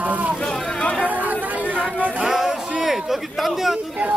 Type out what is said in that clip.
아저씨, 저기 딴 데 와서.